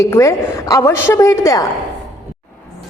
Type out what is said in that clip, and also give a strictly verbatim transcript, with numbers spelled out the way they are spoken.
एक वेळ अवश्य भेट द्या.